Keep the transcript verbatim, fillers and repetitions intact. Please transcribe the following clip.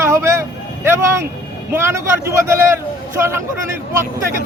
হবে এবং মহানগর যুবদলের সাংগঠনিক পক্ষ থেকে।